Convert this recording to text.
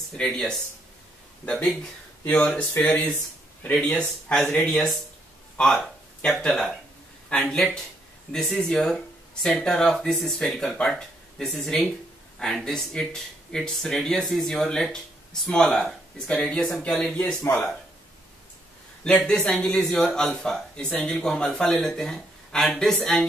Radius. The big your sphere is radius, has radius r, capital R, and let this is your center of this spherical part, this is ring, and this its radius is your let small r. इसका radius हम क्या ले लिए, small r. Let this angle is your alpha, इस angle को हम alpha ले लेते हैं, and this angle.